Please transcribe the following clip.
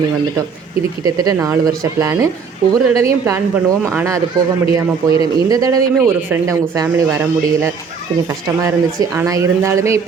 வந்துட்டோம். இது கிட்டத்தட்ட 4 வருஷ பிளானு. ஒவ்வொரு தடவையும் பிளான் பண்ணுவோம், ஆனால் அது போக முடியாமல் போயிடும். இந்த தடவையுமே ஒரு ஃப்ரெண்ட் அவங்க ஃபேமிலி வர முடியல, கொஞ்சம் கஷ்டமாக இருந்துச்சு. ஆனால் இருந்தாலுமே.